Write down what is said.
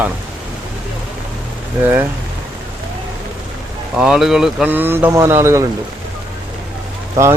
ആളുകൾ കണ്ടമാന ആളുകളുണ്ട്.